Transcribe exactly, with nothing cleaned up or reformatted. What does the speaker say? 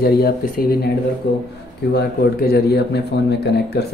जरिए आप किसी भी नेटवर्क को Q R code के ज़रिए अपने फ़ोन में कनेक्ट कर सकते।